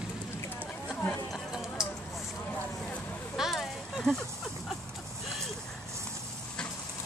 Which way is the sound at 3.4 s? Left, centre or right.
Centre.